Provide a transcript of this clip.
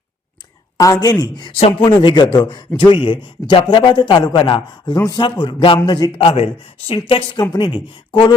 આ અંગેની સંપૂર્ણ વિગતો જોઈએ. જાફરાબાદ તાલુકાના લુણસાપુર ગામ નજીક આવેલ સિન્ટેક્સ કંપનીની કોલો.